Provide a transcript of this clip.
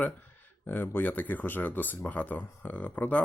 Бо я таких вже досить багато продав.